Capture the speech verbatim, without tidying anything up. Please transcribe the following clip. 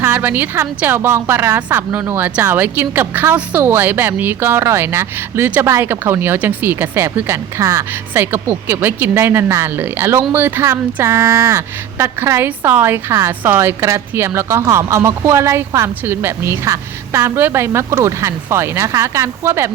ชาติวันนี้ทำแจ่วบองปลาร้าสับนัวๆจ้าไว้กินกับข้าวสวยแบบนี้ก็อร่อยนะ หรือจะบายกับข้าวเหนียวจังสี่กระแสบคือกันค่ะ ใส่กระปุกเก็บไว้กินได้นานๆเลยอะลงมือทำจ้า ตะไคร้ซอยค่ะ ซอยกระเทียมแล้วก็หอมเอามาคั่วไล่ความชื้นแบบนี้ค่ะ ตามด้วยใบมะกรูดหั่นฝอยนะคะ การคั่วแบบ